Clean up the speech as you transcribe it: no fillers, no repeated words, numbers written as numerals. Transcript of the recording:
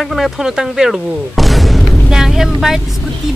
Nang thono tangver bo. Nang hem bike scooty.